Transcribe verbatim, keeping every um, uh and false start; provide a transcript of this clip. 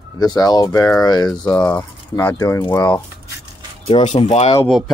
This aloe vera is uh, not doing well. There are some viable